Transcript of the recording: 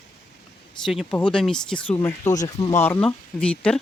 Сьогодні погода в місті Суми теж хмарно, вітер.